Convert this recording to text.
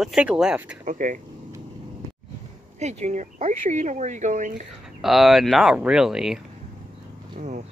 Let's take a left. Okay. Hey, Junior, are you sure you know where you're going? Not really. Oh.